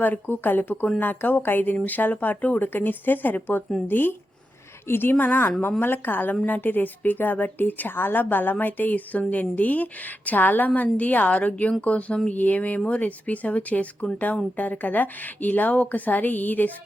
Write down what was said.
వరకు కలుపుకున్నాక ఒక 5 నిమిషాల పాటు ఉడకనిస్తే సరిపోతుంది. ఇది మన అమ్మమ్మల కాలం నాటి రెసిపీ కాబట్టి చాలా బలం అయితే ఇస్తుందండి. చాలామంది ఆరోగ్యం కోసం ఏమేమో రెసిపీస్ అవి చేసుకుంటూ ఉంటారు కదా, ఇలా ఒకసారి ఈ రెసిపీ.